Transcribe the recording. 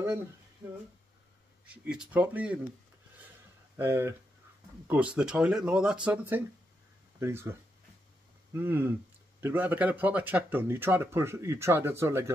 You know, she eats properly and goes to the toilet and all that sort of thing. And he's going, did we ever get a proper check done? He tried to sort of like